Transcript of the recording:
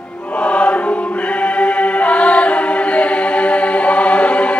Parumbe.